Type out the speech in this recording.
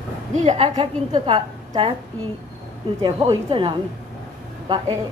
你著爱较紧阁共知影伊有一个后遗症啊，共。